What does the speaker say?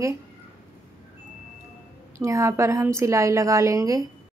यहाँ पर हम सिलाई लगा लेंगे।